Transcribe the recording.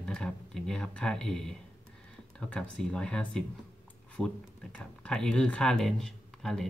นะครับ อย่างนี้ครับค่า A เท่ากับ 450 ฟุตนะครับ ค่า A ก็คือค่า range ค่า range.